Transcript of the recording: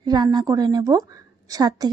রান্না করে নেব 7 থেকে।